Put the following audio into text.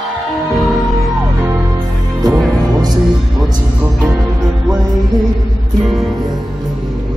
多可惜，我自覺無能為力，今日。